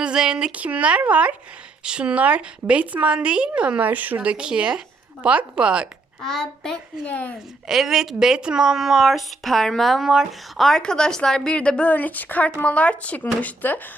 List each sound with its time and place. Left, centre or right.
0.0 s a woman's voice: centre
3.8 s speech: right
4.2 s a woman's voice: right
6.2 s speech: centre
7.0 s speech: left
7.7 s a woman's voice: centre
10.8 s speech: centre
13.4 s speech: left